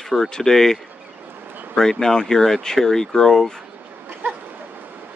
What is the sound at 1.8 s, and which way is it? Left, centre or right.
Speech, centre.